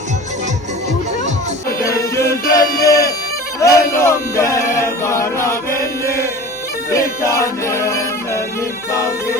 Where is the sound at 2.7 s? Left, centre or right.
Centre.